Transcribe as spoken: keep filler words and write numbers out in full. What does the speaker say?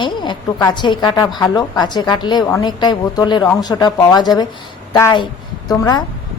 একটু কাছেই কাটা ভালো, কাছে কাটলে অনেকটাই বোতলের অংশটা পাওয়া যাবে। তাই তোমরা।